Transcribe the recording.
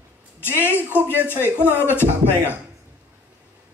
Jeko bia cha·a, ukon angaba cha·paenga.